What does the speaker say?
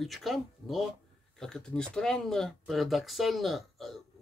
Новичкам, но, как это ни странно, парадоксально,